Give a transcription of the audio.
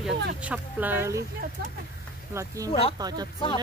Cov txiv tshaj plaws li. Los ci nqaij tos cov txiv na.